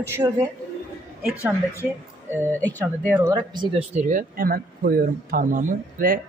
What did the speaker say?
Ölçüyor ve ekranda değer olarak bize gösteriyor. Hemen koyuyorum parmağımı ve